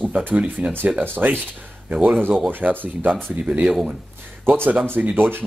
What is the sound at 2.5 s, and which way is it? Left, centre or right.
Speech, right.